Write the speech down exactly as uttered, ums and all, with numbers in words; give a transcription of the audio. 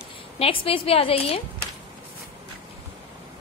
Next page पे आ जाइए।